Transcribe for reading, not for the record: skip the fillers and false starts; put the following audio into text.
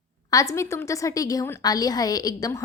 आज मी तुमच्यासाठी घेऊन आली आहे एकदम.